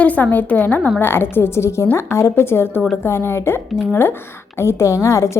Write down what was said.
ഒരു സമയത്ത് വേണം നമ്മൾ അരച്ച് വെച്ചിരിക്കുന്ന അരപ്പ് ചേർത്ത് കൊടുക്കാനായിട്ട്. നിങ്ങൾ ഈ തേങ്ങ അരച്ച്